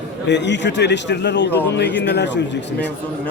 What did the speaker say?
İyi kötü eleştiriler oldu. Bununla ilgili neler söyleyeceksiniz? Mevzunun ne